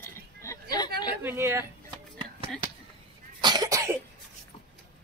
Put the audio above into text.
Happy New Year.